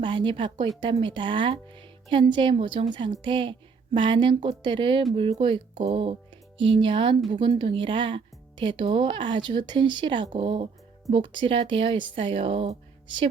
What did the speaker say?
많이 받고 있답니다. 현재 모종 상태 많은 꽃들을 물고 있고 2년 묵은둥이라 대도 아주 튼실하고 목질화 되어 있어요.